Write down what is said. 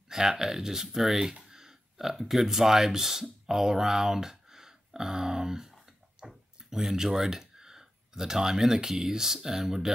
Just very good vibes all around. We enjoyed the time in the Keys and would